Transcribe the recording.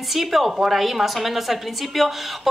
Principio o por ahí más o menos al principio.